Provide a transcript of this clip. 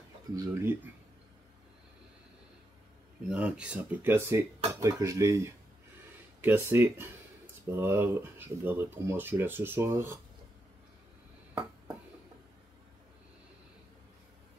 Tout joli. Il y en a un qui s'est un peu cassé après que je l'ai cassé. C'est pas grave, je le garderai pour moi celui-là ce soir.